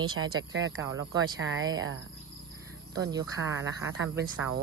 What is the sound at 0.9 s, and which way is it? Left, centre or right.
Speech, centre.